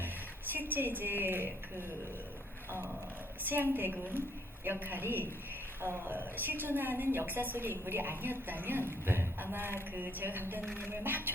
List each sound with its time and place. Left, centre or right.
0.5 s a woman's voice: right
3.5 s a woman's voice: right